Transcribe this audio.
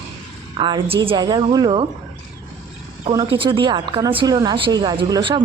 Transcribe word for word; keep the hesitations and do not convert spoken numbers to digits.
আর যে জায়গাগুলো কোনো কিছু দিয়ে আটকানো ছিল না, সেই গাছগুলো সব।